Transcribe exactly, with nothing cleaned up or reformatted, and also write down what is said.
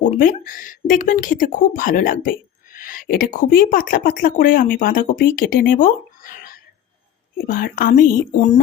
করবেন, দেখবেন খেতে খুব ভালো লাগবে। এটা খুবই পাতলা পাতলা করে আমি বাঁধাকপি কেটে নেব। এবার আমি অন্য।